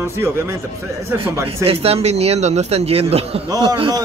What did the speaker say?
Sí, obviamente, pues es el Somebody Save Están viniendo, no están yendo. No, no, no.